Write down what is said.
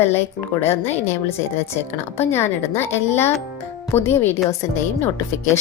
Bell icon കൂടെ ഒന്ന് enable ചെയ്ത് വെച്ചേക്കണം. അപ്പം ഞാനിടുന്ന എല്ലാ പുതിയ വീഡിയോസിന്റെയും നോട്ടിഫിക്കേഷൻ.